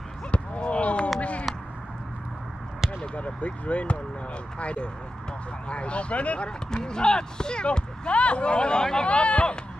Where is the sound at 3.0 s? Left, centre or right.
Left.